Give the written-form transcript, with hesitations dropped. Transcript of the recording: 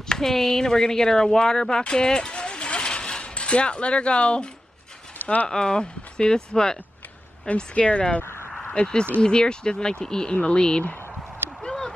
Chain. We're gonna get her a water bucket. Yeah, let her go. Uh-oh. See, this is what I'm scared of. It's just easier. She doesn't like to eat in the lead.